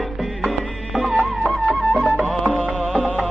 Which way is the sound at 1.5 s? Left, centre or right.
Left.